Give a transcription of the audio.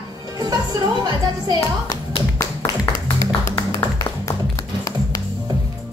큰 박수로 맞아주세요.